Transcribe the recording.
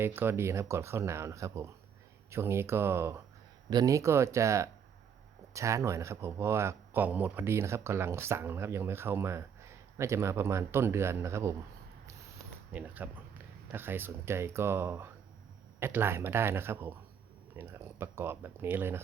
ก็ดีนะครับก่อนเข้าหนาวนะครับผม ช่วงนี้ก็เดือนนี้ก็จะ ช้าหน่อยนะครับผมเพราะว่ากล่องหมดพอดีนะครับกำลังสั่งนะครับยังไม่เข้ามา น่าจะมาประมาณต้นเดือนนะครับผม นี่นะครับ ถ้าใครสนใจก็ add ไลน์มาได้นะครับผม นี่นะครับประกอบแบบนี้เลยนะ